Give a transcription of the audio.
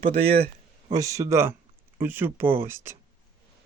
Подає ось сюди, у цю полость.